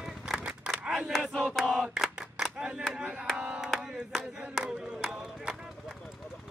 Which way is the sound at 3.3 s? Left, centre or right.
Centre.